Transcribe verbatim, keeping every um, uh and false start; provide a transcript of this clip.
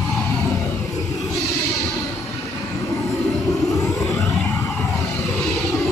(no speech)